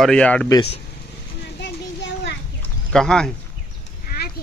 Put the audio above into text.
और ये 8 20 कहाँ है?